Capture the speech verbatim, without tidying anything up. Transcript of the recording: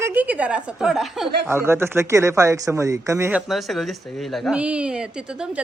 घे की जरा असं थोडा. अगं, तसलं केलंय फाय एक्स मध्ये, कमी ह्यात नाही सगळं दिसतंय यायला का? मी तिथं तुमच्या.